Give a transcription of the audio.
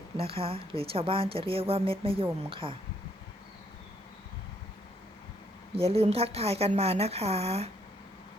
นะคะ หรือชาวบ้านจะเรียกว่าเม็ดมะยมค่ะ อย่าลืมทักทายกันมานะคะ